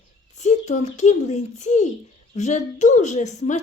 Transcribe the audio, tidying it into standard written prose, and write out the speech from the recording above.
Ці тонкі млинці вже дуже смачні.